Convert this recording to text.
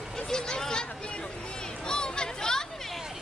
If you look up, there's a name. Oh, a dolphin!